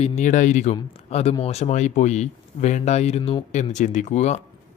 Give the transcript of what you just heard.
പിന്നീടായിരിക്കും അത് മോശമായി പോയി, വേണ്ടായിരുന്നു എന്ന് ചിന്തിക്കുക.